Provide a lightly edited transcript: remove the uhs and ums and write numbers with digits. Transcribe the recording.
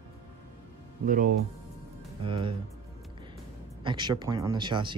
Little extra point on the chassis.